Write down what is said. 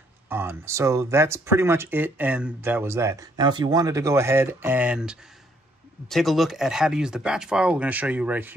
On. So that's pretty much it, and that was that. Now, if you wanted to go ahead and take a look at how to use the batch file, we're going to show you right here.